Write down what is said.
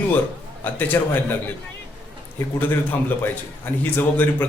वर अत्याचार व्हायला लागलेत, हे कुठेतरी थांबलं पाहिजे आणि ही जबाबदारी.